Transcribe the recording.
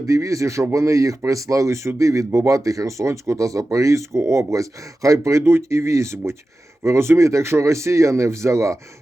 Дивізій, щоб вони їх прислали сюди відбивати Херсонську та Запорізьку область. Хай прийдуть і візьмуть. Ви розумієте, якщо Росія не взяла,